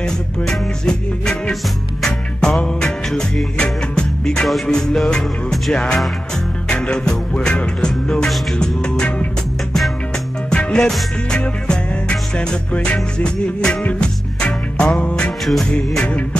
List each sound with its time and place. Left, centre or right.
0.0 s music: centre
10.5 s music: centre
15.4 s music: centre
16.0 s music: centre